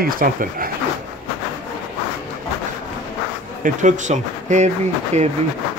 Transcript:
You something. It took some heavy, heavy